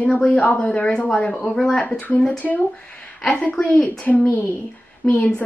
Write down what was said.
Although there is a lot of overlap between the two. Ethically, to me, means that